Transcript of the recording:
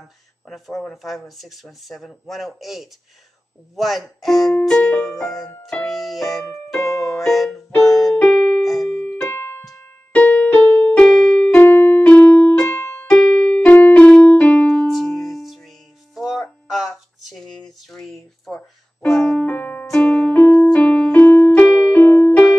104, 105, 106, 107, 108. 1 and 2 and 3 and 4 and 1 and 2, 3, 4, off, 2, 3, 4, 1, 2, 3, 4, 1.